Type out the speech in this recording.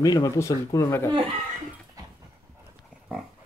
Milo me puso el culo en la cara.